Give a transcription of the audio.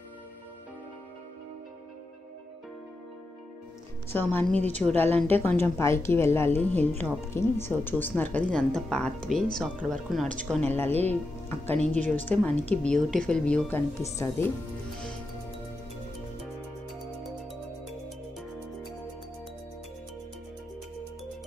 So మనం ఇది చూడాలంటే కొంచెం పైకి వెళ్ళాలి హిల్ టాప్కి. సో చూస్తున్నారు కదా, ఇదంతా పాత్వే. సో అక్కడ వరకు నడుచుకొని వెళ్ళాలి. అక్కడి నుంచి చూస్తే మనకి బ్యూటిఫుల్ వ్యూ కనిపిస్తుంది.